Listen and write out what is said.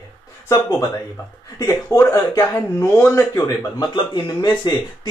सबको पता है ये बात, ठीक है। और क्या है, नॉन क्योरेबल, मतलब इनमें से